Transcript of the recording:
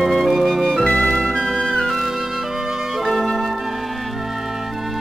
(no speech)